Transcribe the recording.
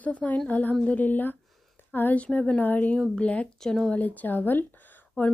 So fine अल्हम्दुलिल्लाह। आज मैं बना रही हूँ ब्लैक चनों वाले चावल और।